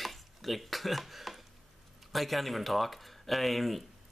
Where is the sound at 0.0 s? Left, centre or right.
Centre.